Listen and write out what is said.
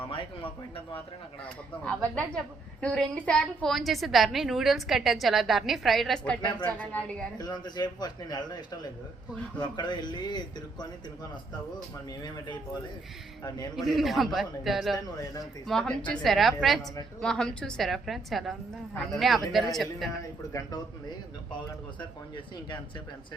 అమాయకం మొఖం పెట్టినంత మాత్రం అక్కడ అబద్ధం. అబద్ధాలు చెప్పు. నువ్వు 2 సార్లు ఫోన్ చేసి ధరణి నూడిల్స్ కట్టించాలా, ధరణి ఫ్రైడ్ రైస్ కట్టించాలని అడిగారు. వెళ్ళినంతసేపు ఫస్ట్ నేను వెళ్ళడం ఇష్టం లేదు. నువ్వు ఒక్కడే వెళ్ళి తిరుక్కొని తినుకొని వస్తావు, మనం ఏమేమి అయిపోవాలి. నేను కూడా నా ఏదో వండను, నీకు అబద్ధాలు. నచ్చితే నువ్వు ఏదైనా తీస్తే మొహం తింటాను, లేదంటే చూసారా ఫ్రెండ్స్? అన్నట్టు. మొహం చూసారా ఫ్రెండ్స్ ఎలా ఉందో? అన్ని ఆ తర్వాత అబద్ధాలు చెప్తాను. ఇప్పుడు గంట అవుతుంది, పావు గంటకు ఒకసారి ఫోన్ చేసి ఇంకా ఎంతసేపు ఎంతసేపు.